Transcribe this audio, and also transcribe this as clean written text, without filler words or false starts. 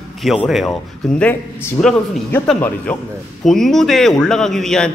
기억을 해요. 근데 지브라 선수는 이겼단 말이죠. 네. 본무대에 올라가기 위한.